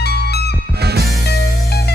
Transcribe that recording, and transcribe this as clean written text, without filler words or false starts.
(no speech)